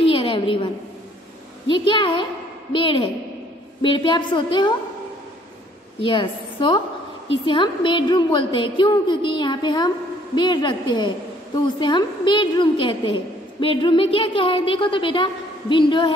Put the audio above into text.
Here everyone, ये क्या है? बेड है। बेड पे आप सोते हो? यस। सो इसे हम बेडरूम बोलते हैं। क्यों? क्योंकि यहाँ पे हम बेड रखते हैं तो उसे हम बेडरूम कहते हैं। बेडरूम में क्या क्या है देखो तो बेटा, विंडो है।